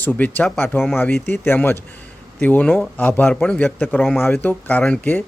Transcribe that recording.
શુભેચ્છા પાઠવવામાં આવી હતી, તેમજ તેઓનો આભાર પણ વ્યક્ત કરવામાં આવ્યો હતો, કારણ કે.